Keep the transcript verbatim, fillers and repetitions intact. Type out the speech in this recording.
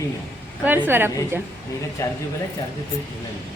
कर स्वरा पूजा. आणि चार्जेबल आहे, चार्जेबल.